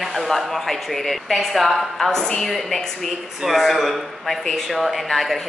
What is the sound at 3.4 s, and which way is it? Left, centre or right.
A woman's voice, centre.